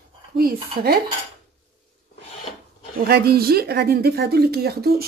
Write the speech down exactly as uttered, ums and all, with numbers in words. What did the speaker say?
كويس صغير. وغادي نجي غادي نضيف هادو اللي كياخذوا.